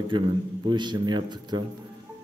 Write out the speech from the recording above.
gömün. Bu işlemi yaptıktan